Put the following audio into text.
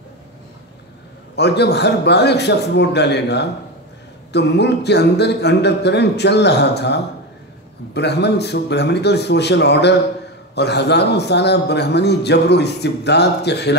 और जब हर बार एक शख्स वोट डालेगा तो मुल्क के अंदर एक अंडर करंट चल रहा था Brahminical social order और हज़ारों साल ब्राह्मणी जब्र इस्तिब्दाद के खिलाफ।